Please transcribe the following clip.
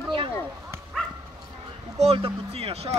Cu boltă puțin, așa.